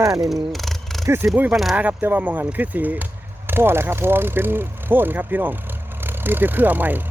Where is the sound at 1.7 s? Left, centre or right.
Right.